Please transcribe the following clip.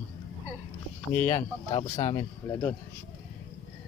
Hindi yan. Tapos namin. Wala doon.